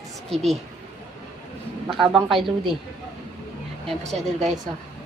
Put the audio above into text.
Skidi. Nakaabang kay Ludi. Ayan po si Adel, guys, oh.